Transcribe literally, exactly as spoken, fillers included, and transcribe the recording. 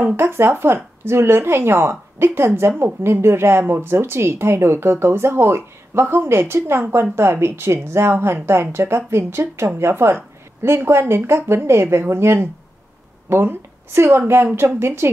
Trong các giáo phận, dù lớn hay nhỏ, đích thân giám mục nên đưa ra một dấu chỉ thay đổi cơ cấu giáo hội và không để chức năng quan tòa bị chuyển giao hoàn toàn cho các viên chức trong giáo phận liên quan đến các vấn đề về hôn nhân. bốn. Sự gọn gàng trong tiến trình.